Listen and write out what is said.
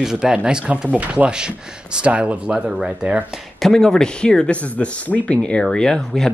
With that nice comfortable plush style of leather right there. Coming over to here, this is the sleeping area. We have